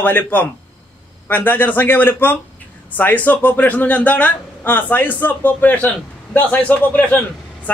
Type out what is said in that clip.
വലിപ്പം. അപ്പൊ എന്താ ജനസംഖ്യ വലിപ്പം? Size of population എന്ന് പറഞ്ഞാൽ എന്താണ്? Size of population. എന്താ size of population?